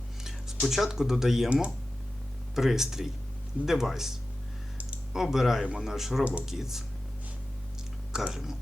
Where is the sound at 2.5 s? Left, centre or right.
Centre.